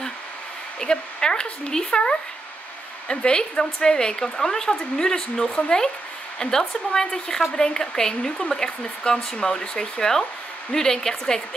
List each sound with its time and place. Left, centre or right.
0.7 s speech: centre